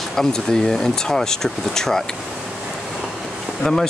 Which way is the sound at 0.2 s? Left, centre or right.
Centre.